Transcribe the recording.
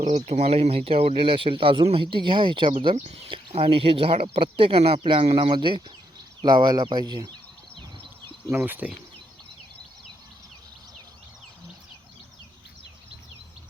तुम्हाला ही माहिती आवडलेली असेल तर अजून माहिती घ्या ह्याच्याबद्दल आणि हे झाड प्रत्येकानं आपल्या अंगणामध्ये लावायला पाहिजे. नमस्ते.